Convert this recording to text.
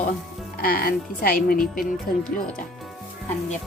อันที่ใส่มื้อนี้เป็นครึ่งกิโลจ้ะ หั่นเรียบ